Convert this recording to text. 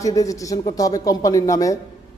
Registration করতে হবে কোম্পানির নামে।